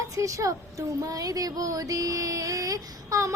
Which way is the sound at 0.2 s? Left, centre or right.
Right.